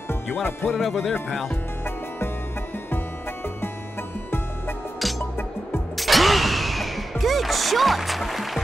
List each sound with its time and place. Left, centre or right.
0.4 s speech: left
0.7 s speech: centre
5.9 s music: centre